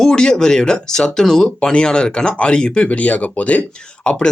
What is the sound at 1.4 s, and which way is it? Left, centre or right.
Speech, left.